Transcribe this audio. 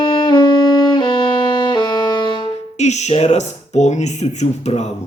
І ще раз повністю цю вправу.